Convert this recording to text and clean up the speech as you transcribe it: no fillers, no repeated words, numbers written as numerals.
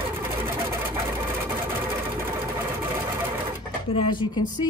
But as you can see,